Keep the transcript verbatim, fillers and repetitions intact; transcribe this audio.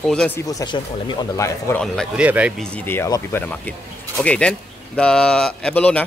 Frozen seafood section. Oh, let me on the light. I forgot to on the light. Today a very busy day. A lot of people at the market. Okay, then the abalone.